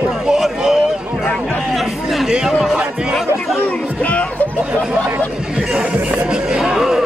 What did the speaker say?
What? Yeah, I'm a hot man.